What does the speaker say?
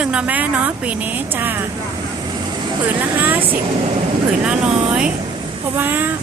นึงเนาะแม่เนาะปีนี้จ้า ผืนละ50ผืนละ100เพราะว่า